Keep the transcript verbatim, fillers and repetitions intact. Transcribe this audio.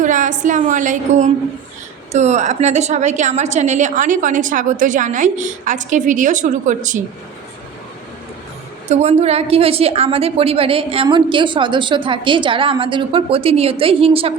বন্ধুরা, আসসালামু আলাইকুম। তো আপনাদের সবাইকে আমার চ্যানেলে অনেক অনেক স্বাগত জানাই। আজকে ভিডিও শুরু করছি। তো বন্ধুরা, কি হয়েছে, আমাদের পরিবারে এমন কেউ সদস্য থাকে যারা আমাদের উপর প্রতিনিয়তই হিংসা।